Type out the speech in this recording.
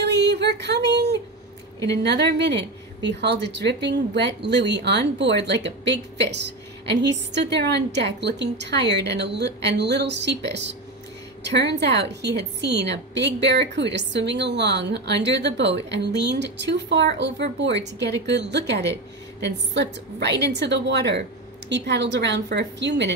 Louie, we're coming! In another minute, we hauled a dripping wet Louie on board like a big fish, and he stood there on deck looking tired and a little sheepish. Turns out he had seen a big barracuda swimming along under the boat and leaned too far overboard to get a good look at it, then slipped right into the water. He paddled around for a few minutes.